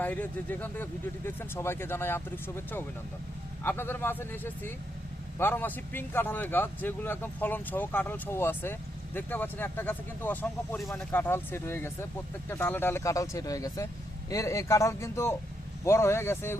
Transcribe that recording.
বাইরে যে যেখান থেকে ভিডিওটি দেখছেন সবাইকে জানাই আন্তরিক শুভেচ্ছা অভিনন্দন। আপনাদের মাঝে নিয়ে এসেছি 12 মাসি পিঙ্ক কাঁঠালের গাছ, যেগুলো একদম ফলন সহ কাঁঠাল সহ আছে। দেখতে পাচ্ছেন একটা গাছে কিন্তু অসংখ্য পরিমাণে কাঁঠাল সেট হয়ে গেছে, প্রত্যেকটা ডালে ডালে কাঁঠাল সেট হয়ে গেছে। এই কাঁঠাল কিন্তু বড় হয়ে গেছে।